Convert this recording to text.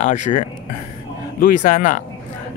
20，路易斯安那。